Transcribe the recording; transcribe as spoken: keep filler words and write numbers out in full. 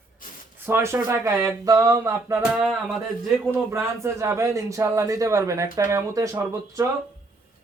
ছয়শো টাকা একদম। আপনারা আমাদের যে কোনো ব্রাঞ্চে যাবেন, ইনশাল্লাহ নিতে পারবেন। একটা মেমোতে সর্বোচ্চ।